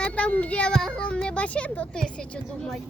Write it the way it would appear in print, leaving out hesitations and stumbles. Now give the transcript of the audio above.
А там, где огромный бассейн, то 1000, думаю.